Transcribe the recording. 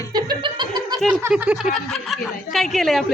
चल, काय केलंय आपल्या?